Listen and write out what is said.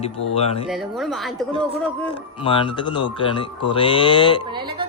പോവാണ്. മാനത്തേക്ക് നോക്കുകയാണ്. കൊറേ.